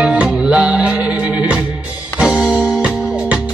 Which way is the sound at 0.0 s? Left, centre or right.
Centre.